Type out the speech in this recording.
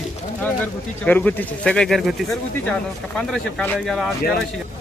घरगुतीचे. घरगुतीचे, सगळे घरगुतीचे. घरगुतीचे. आता 1500 काल गेला, आज 1300.